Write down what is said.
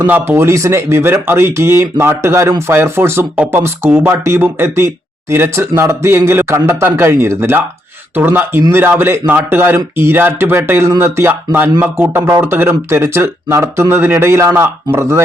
പോലീസിനെ വിവരം അറിയിക്കുകയും നാട്ടുകാരും ഫയർഫോഴ്സും ഒപ്പം സ്കൂബ ടീമും എത്തി തിരച്ചിൽ നടത്തിയെങ്കിലും കണ്ടെത്താൻ കഴിഞ്ഞിരുന്നില്ല. തുടർന്ന് ഇന്ന് രാവിലെ നാട്ടുകാരും ഈരാറ്റുപേട്ടയിൽ നിന്നെത്തിയ നന്മക്കൂട്ടം പ്രവർത്തകരും തിരച്ചിൽ നടത്തുന്നതിനിടയിലാണ് മൃതദേഹം.